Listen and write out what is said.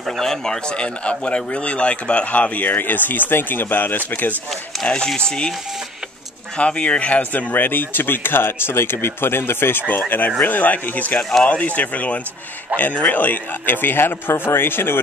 Landmarks, and what I really like about Javier is he's thinking about us because, as you see, Javier has them ready to be cut so they can be put in the fishbowl, and I really like it. He's got all these different ones, and really, if he had a perforation, it would